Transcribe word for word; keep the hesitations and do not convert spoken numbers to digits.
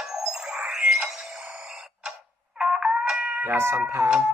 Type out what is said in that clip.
Yeah, sometimes.